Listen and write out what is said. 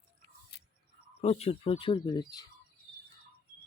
প্রচুর প্রচুর বেরোচ্ছে।